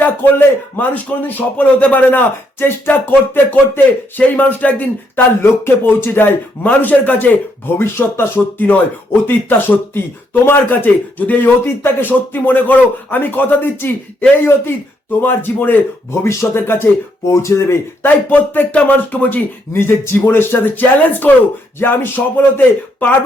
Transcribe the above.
করলে মানুষ কোনোদিন সফল হতে পারে না। চেষ্টা করতে করতে সেই মানুষটা একদিন তার লক্ষ্যে পৌঁছে যায়। মানুষের কাছে ভবিষ্যৎটা সত্যি নয়, অতীতটা সত্যি। তোমার কাছে যদি এই অতীতটাকে সত্যি মনে করো, আমি কথা দিচ্ছি, এই অতীত তোমার জীবনের ভবিষ্যতের কাছে পৌঁছে দেবে। তাই প্রত্যেকটা মানুষকে বলছি, নিজের জীবনের সাথে চ্যালেঞ্জ করো যে আমি সফল হতে পারবো।